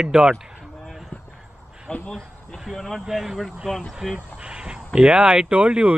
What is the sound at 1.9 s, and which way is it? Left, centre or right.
Speech, left.